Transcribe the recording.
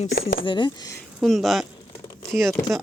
Sizlere. Bunda fiyatı.